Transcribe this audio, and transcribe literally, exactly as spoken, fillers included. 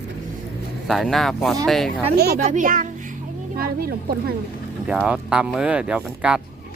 สายหน้าฟอร์เต้ครับ ให้มันกบแล้วพี่ มาเลยพี่หลงปนให้มา เดี๋ยวตามมือ เดี๋ยวมันกัด